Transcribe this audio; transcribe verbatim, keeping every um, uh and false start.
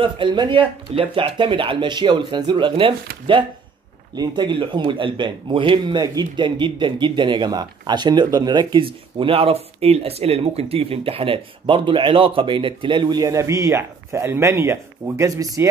في ألمانيا اللي بتعتمد على الماشية والخنازير والاغنام، ده لإنتاج اللحوم والالبان. مهمة جدا جدا جدا يا جماعة عشان نقدر نركز ونعرف إيه الأسئلة اللي ممكن تيجي في الامتحانات. برضو العلاقة بين التلال والينابيع في ألمانيا والجذب السياحي.